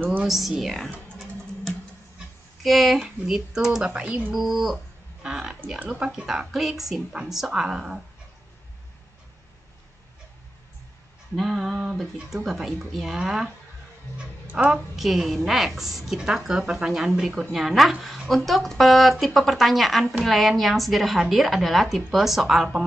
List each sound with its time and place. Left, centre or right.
0.3 s a woman's voice: centre
2.6 s a woman's voice: centre
4.3 s a woman's voice: centre
6.2 s a woman's voice: centre
11.3 s a sound: centre
12.4 s a woman's voice: centre
14.7 s a woman's voice: centre